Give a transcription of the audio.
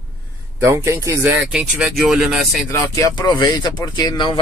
Então quem quiser, quem tiver de olho nessa central aqui, aproveita, porque não vai.